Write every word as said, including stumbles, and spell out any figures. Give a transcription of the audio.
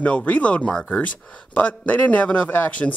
No reload markers, but they didn't have enough action.